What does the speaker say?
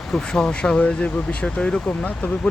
খুব সহসা হয়ে যাবে, বিষয়টা এরকম না। তবে।